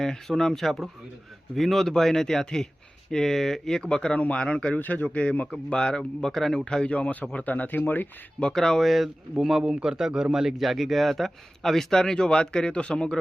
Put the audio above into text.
શું નામ છે આપણું? વિનોદભાઈને ત્યાંથી એ એક બકરાનું મારણ કર્યું છે. જો કે બાર બકરાને ઉઠાવી જવામાં સફળતા નથી મળી. બકરાઓએ બૂમાબૂમ કરતા ઘર માલિક જાગી ગયા હતા. આ વિસ્તારની જો વાત કરીએ તો સમગ્ર